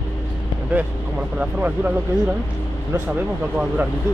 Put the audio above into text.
Entonces, como las plataformas duran lo que duran, no sabemos lo que va a durar YouTube.